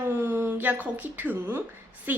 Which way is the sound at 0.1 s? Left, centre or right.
Right.